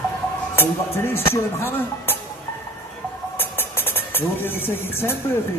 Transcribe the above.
So we've got Denise, Jill and Hannah. They will be undertaking 10 burpees.